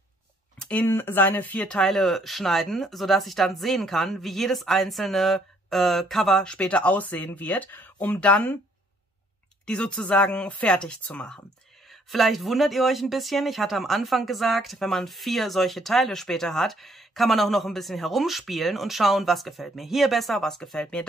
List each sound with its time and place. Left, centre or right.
0.6 s speech: centre
9.7 s speech: centre